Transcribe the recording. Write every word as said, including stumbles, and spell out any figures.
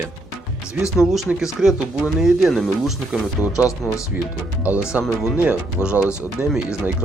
Звісно, лучники з Криту були не єдиними лучниками тогочасного світу, але саме вони вважались одними із найкращих.